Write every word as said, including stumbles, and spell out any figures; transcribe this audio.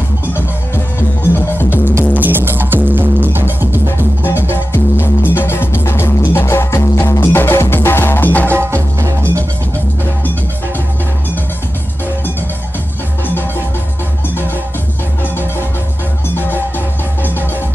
(no speech)